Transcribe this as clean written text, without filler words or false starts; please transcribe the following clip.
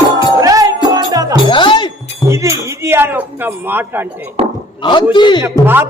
ఒరేయ్ మాంధాత, ఏయ్! ఇది ఇది అని ఒక్క మాట అంటే నువ్వు అది. చేసిన పాప.